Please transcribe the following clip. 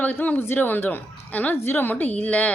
வகுத்தாலும் நமக்கு ஜீரோ வந்துடும். அதனால் ஜீரோ மட்டும் இல்லை.